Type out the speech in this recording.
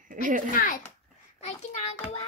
I cannot go.